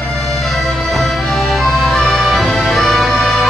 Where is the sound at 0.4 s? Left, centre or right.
Centre.